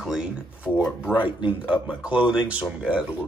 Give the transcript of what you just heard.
Clean for brightening up my clothing. So I'm gonna add a little